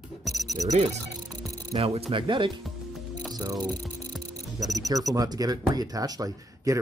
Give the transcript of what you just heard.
There it is. Now it's magnetic, so you got to be careful not to get it reattached. I get it